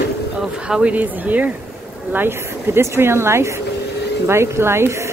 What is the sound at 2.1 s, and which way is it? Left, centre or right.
A woman's voice, right.